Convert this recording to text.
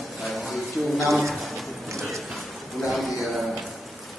Tại hội nghị Trung ương 5. Trung 5 thì.